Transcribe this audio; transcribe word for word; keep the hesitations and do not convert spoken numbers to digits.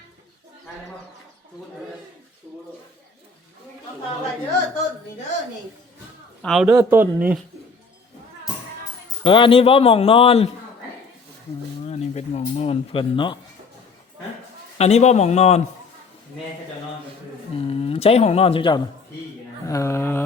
เอาไปเด้อต้นนี่เด้อนี่ เอาเด้อต้นนี่ เอออันนี้บ่หมองนอน อ๋ออันนี้เป็นหมองนอนเพิ่นเนาะ อันนี้บ่หมองนอน แม่เขาจะนอนกลางคืน อืมใช้ห้องนอนชิเจ้านะ พี่นะ เออ